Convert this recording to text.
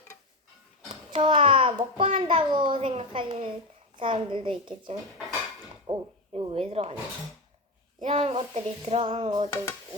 저와 먹방한다고 생각하시는 사람들도 있겠지만, 오, 이거 왜 들어갔냐? 이런 것들이 들어간 것도.